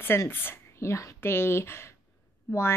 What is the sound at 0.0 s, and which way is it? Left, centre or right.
A woman's voice, left.